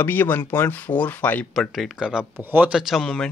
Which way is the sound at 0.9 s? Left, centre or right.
Left.